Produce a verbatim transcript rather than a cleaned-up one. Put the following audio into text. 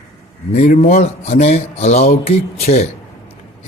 નિર્મળ અને અલૌકિક છે.